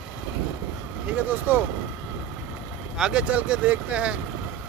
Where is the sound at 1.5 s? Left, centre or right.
Right.